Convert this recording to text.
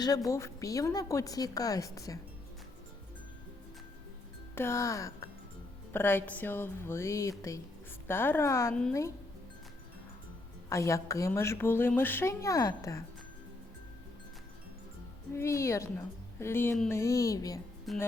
Же був півник у цій казці? Так, працьовитий, старанний. А якими ж були мишенята? Вірно, ліниві.